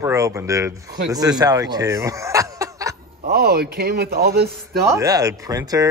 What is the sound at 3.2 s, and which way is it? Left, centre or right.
A man's voice, right.